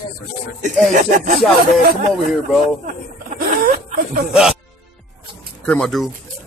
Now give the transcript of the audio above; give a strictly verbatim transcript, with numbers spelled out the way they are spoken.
Hey, check this out, man. Come over here, bro. Okay, my dude.